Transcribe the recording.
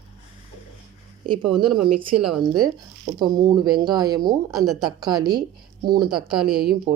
இப்போ வந்து நம்ம மிக்சியில் வந்து இப்போ 3 வெங்காயமும் அந்த தக்காளி 3 தக்காளியையும் போட்டு.